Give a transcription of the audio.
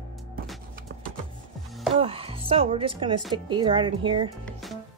Oh, so we're just gonna stick these right in here.